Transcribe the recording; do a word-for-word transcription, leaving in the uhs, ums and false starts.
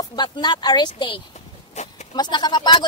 But not a rest day. Mas nakakapagod.